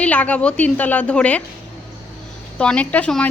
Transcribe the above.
লাগাবো তিনতলা ধরে, তো অনেকটা সময়।